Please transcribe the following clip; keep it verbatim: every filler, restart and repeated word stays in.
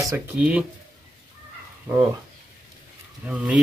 Isso aqui, ó.